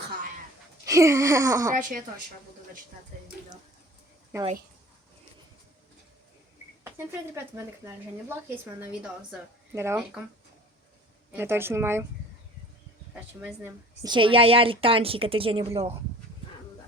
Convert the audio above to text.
Короче, я точно буду начинати відео. Давай. Всем привет, ребят, вы на канале Женя Блог, есть у мене відео з Здорово. Еріком. Я тоже снимаю. Короче, ми з ним Я Ярик Танчик, это Женя Блог. А, ну да.